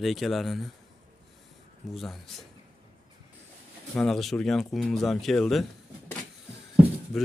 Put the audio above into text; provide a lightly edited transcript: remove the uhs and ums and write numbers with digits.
Reykalarini buzamiz. Mana g'isht urgan qumimiz ham keldi.